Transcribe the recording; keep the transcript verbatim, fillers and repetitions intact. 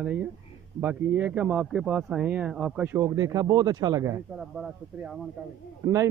नहीं है। बाकी ये है कि हम आपके पास आए हैं, आपका शौक देखा, बहुत अच्छा लगा है। बड़ा शुक्रिया आमन का। नहीं।